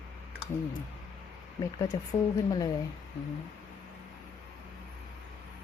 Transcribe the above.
นี่ เม็ดก็จะฟูขึ้นมาเลย